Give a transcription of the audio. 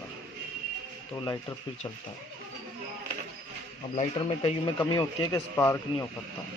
तो लाइटर फिर चलता है। अब लाइटर में कई में कमी होती है कि स्पार्क नहीं हो पाता।